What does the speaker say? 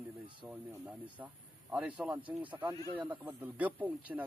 Indiba Isolni on·anisa. Aro Isol an·ching sakantiko ian dakgipa dilgipa ong·china.